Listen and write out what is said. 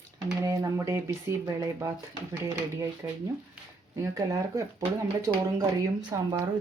അങ്ങനെ നമ്മുടെ ബിസി ബേളെ ബാത്ത് ഇവിടെ റെഡിയായി കഴിഞ്ഞു. നിങ്ങൾക്ക് എല്ലാവർക്കും എപ്പോഴും നമ്മുടെ ചോറും കറിയും സാമ്പാറും.